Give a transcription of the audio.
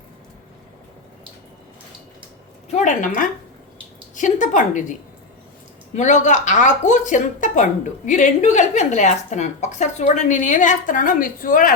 చూడండి అమ్మా, చింతపండు ఇది, ములగ ఆకు చింతపండు ఈ రెండు కలిపి ఇందులో వేస్తున్నాను. ఒకసారి చూడండి నేను ఏం వేస్తున్నానో మీరు చూడాలి.